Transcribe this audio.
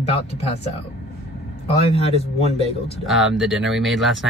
About to pass out. All I've had is one bagel today. The dinner we made last night.